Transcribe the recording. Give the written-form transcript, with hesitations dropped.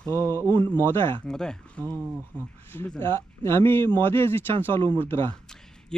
خب، اون ماده؟ ماده. خب. امی ماده ازی چند سال عمر داره؟